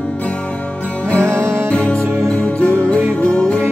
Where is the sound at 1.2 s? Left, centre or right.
Right.